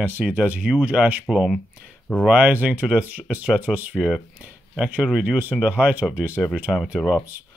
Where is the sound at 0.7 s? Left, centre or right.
Right.